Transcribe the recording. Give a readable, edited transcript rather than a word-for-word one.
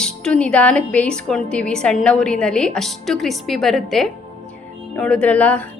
ಎಷ್ಟು ನಿಧಾನಕ್ಕೆ ಬೇಯಿಸ್ಕೊಳ್ತೀವಿ ಸಣ್ಣ ಉರಿನಲ್ಲಿ ಅಷ್ಟು ಕ್ರಿಸ್ಪಿ ಬರುತ್ತೆ. ನೋಡಿದ್ರಲ್ಲ.